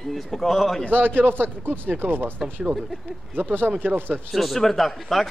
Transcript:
Spokojnie. Za kierowca kucnie koło was, tam w środek. Zapraszamy kierowcę w Przez środek. szyberdach, tak?